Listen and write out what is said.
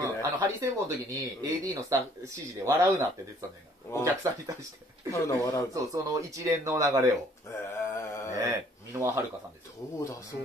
ハリセンボンの時に AD のスタッフ指示で笑うなって出てたんだよ。お客さんに対して。笑うな笑うな。そう、その一連の流れを。ねえ、箕輪はるかさんですよ。そうだそう。